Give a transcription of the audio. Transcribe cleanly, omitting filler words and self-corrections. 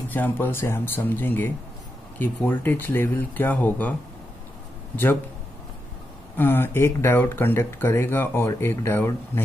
Example से हम समझेंगे कि वोल्टेज लेवल क्या होगा जब एक डायोड कंडक्ट करेगा और एक डायोड नहीं।